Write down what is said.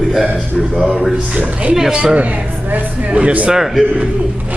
The atmosphere is already set. Amen. Yes, sir. Yes, sir. Liberty.